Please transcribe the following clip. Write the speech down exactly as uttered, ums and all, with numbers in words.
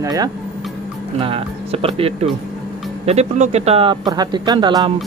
Ya. Nah, seperti itu. Jadi perlu kita perhatikan dalam.